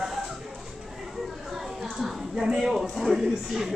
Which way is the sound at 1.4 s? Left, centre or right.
Centre.